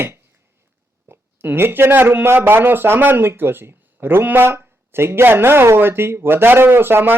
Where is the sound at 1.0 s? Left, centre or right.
Right.